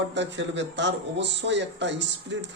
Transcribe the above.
খেলবে তার অবশ্যই একটা স্পিরিট।